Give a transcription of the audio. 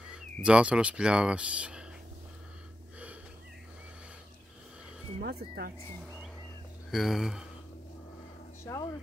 Dzeltenas pļavas. Un maza taciņa. Jā. Šaura.